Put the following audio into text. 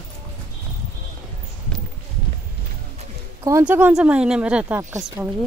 कौन सा कौन सा महीने में रहता है आपका स्ट्रॉबेरी?